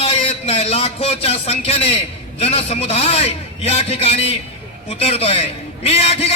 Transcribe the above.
येत नाही. लाखोच्या संख्येने जनसमुदाय या ठिकाणी उतरतोय. मी या ठिकाणी.